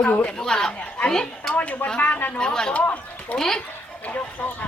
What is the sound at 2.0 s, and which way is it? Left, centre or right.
Speech, left.